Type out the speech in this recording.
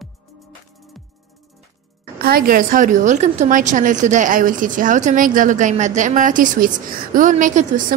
Hi girls, how are you? Welcome to my channel. Today I will teach you how to make the Luqaimat, the Emirati sweets. We will make it with